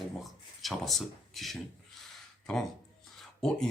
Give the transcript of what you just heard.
Olmak çabası kişinin. Tamam mı? O